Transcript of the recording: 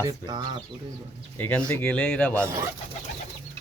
এখান থেকে গেলে এরা বাঁচবে।